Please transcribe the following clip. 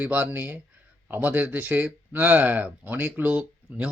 পরিবার নিয়ে। আমাদের দেশে অনেক লোক।